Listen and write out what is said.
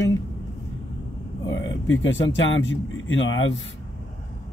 Because sometimes, you know, I've